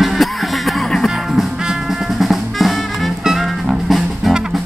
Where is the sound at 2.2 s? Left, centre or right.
Centre.